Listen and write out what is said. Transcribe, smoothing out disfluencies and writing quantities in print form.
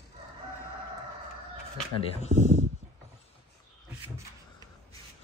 Rất là đẹp.